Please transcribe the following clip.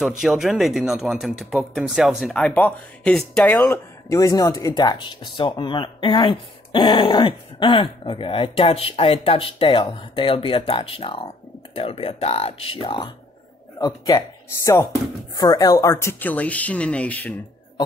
Children, they did not want him to poke themselves in eyeball. His tail was not attached. So okay, I attach tail. Tail be attached now. Tail be attached, yeah. Okay, so for L articulation nation.